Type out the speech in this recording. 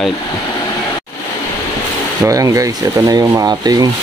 Right. So ayan guys, ito na yung ating